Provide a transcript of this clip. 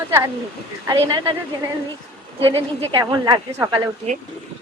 চাননি। আর এনার কাছে জেনে নি যে কেমন লাগছে সকালে উঠে।